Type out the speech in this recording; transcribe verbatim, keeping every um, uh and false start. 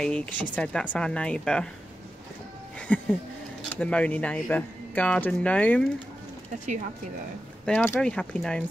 She said that's our neighbour. The moany neighbour. Garden gnome. They're too happy though. They are very happy gnomes.